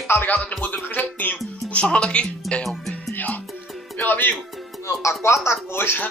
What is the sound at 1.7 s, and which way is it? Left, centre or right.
Speech, left.